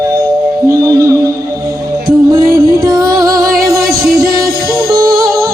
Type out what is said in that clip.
তোমার হৃদয় মাঝে রাখবো।